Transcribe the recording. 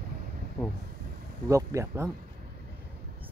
Ồ, gốc đẹp lắm.